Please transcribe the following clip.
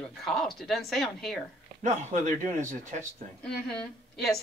It cost. It doesn't say on here. No, what they're doing is a test thing. Mm-hmm. Yes.